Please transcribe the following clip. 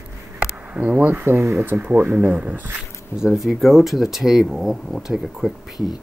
And the one thing that's important to notice is that if you go to the table, we'll take a quick peek.